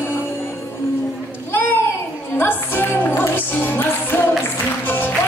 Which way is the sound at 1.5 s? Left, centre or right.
Left.